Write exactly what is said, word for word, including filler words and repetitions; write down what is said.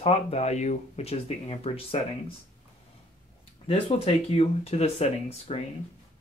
Top value, which is the amperage settings. This will take you to the settings screen.